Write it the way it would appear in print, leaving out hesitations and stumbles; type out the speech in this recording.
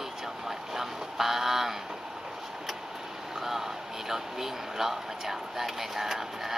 จังหวัดลำปาง ก็มีรถวิ่งเลาะมาจากด้านแม่น้ำนะฮะ